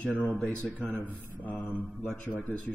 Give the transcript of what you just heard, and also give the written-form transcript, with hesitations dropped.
General basic kind of lecture like this.